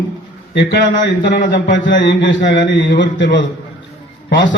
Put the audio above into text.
ఎక్కడైనా ఎంతనైనా సంపాదించినా ఏం చేసినా కానీ ఎవరికి తెలియదు.